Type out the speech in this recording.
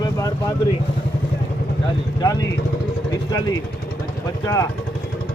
12 35, 40, 45, 50.